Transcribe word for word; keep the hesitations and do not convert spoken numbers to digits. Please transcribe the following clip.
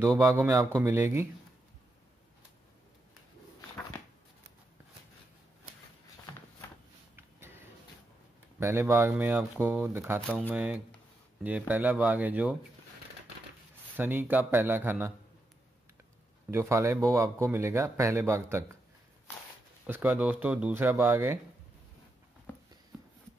दो भागों में आपको मिलेगी। पहले भाग में आपको दिखाता हूँ मैं, ये पहला भाग है जो शनि का पहला खाना जो फल है वो आपको मिलेगा पहले भाग तक। उसके बाद दोस्तों दूसरा भाग है।